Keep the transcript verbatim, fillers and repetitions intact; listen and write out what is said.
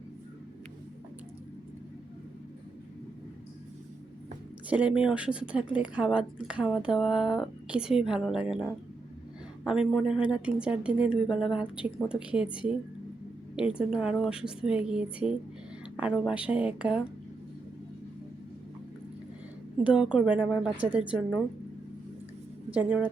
ছেলে মেয়ে অসুস্থ থাকলে খাওয়া খাওয়া দাওয়া কিছুই ভালো লাগে না। আমি মনে হয় না তিন চার দিনে দুই বেলা ভাত ঠিক মতো খেয়েছি, এর জন্য আরও অসুস্থ হয়ে গিয়েছি, আরও বাসায় একা। দোয়া করবেন আমার বাচ্চাদের জন্য, জানি ওরা।